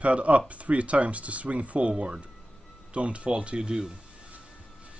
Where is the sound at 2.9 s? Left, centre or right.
Right.